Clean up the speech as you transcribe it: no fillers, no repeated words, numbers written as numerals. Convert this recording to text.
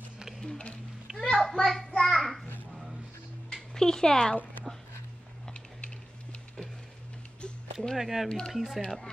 Milk monster. Peace out. Why I gotta be peace out?